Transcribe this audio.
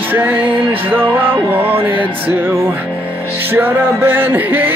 Change, though I wanted to. Should have been here.